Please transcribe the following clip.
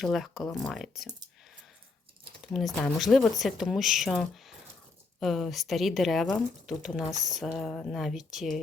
Легко ламається. Тому не знаю, можливо, це тому, що старі дерева, тут у нас навіть.